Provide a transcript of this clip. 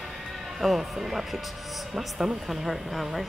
I want to film my pictures. My stomach kind of hurt now, right?